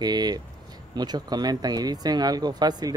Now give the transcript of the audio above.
Que muchos comentan y dicen algo fácil.